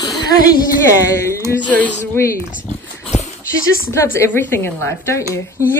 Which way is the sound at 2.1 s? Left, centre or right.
Left.